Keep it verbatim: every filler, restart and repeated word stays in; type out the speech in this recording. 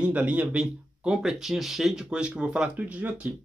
Linda linha, vem completinha, cheia de coisas que eu vou falar tudinho aqui.